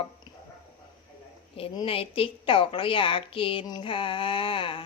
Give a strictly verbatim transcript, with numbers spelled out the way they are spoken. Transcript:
เห็นใน TikTok แล้วอยากกินค่ะ